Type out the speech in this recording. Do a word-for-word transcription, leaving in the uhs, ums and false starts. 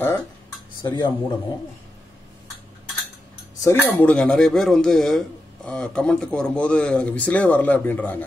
சரியாக மூடணும். சரியாக மூடுங்க. நிறைய பேர் வந்து கமெண்ட்டுக்கு வரும்போது எனக்கு விசிலே வரல அப்படின்றாங்க.